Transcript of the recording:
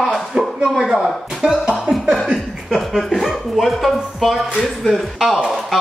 Oh my god. Oh my god. What the fuck is this? Oh.